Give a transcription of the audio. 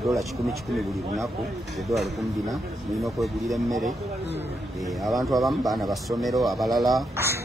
$100 100 buli lunaku, $1,400. Mulina okwegulira emmere. Abantu abamu baana basomero, abalala.